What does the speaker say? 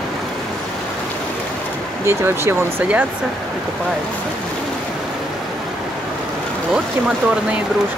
Дети вообще вон садятся и купаются. Лодки моторные, игрушки.